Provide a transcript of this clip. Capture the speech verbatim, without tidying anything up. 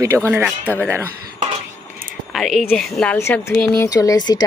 পিঠ ওখানে রাখতে হবে, দাঁড়াও। আর এই যে লাল শাক ধুয়ে নিয়ে চলে এসেছি।